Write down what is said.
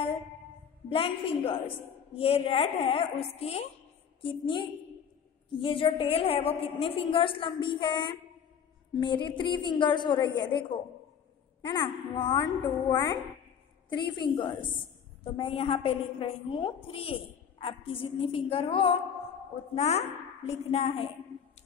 Blank fingers. ये rat है, उसकी कितनी, ये जो टेल है वो कितनी फिंगर्स लंबी है? मेरी 3 फिंगर्स हो रही है, देखो, है ना, 1 2 and 3 fingers. तो मैं यहाँ पे लिख रही हूँ 3। आपकी जितनी फिंगर हो उतना लिखना है।